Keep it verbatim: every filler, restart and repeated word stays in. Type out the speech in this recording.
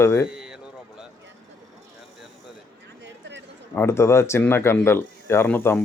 எழுபது ரூபா போல். எண்பது. அடுத்ததாக சின்ன கண்டல் இரநூத்தம்பது.